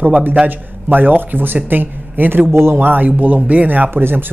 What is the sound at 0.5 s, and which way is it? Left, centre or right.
Speech, right.